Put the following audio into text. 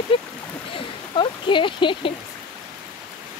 Okay.